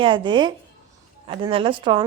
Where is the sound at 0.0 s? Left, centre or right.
Centre.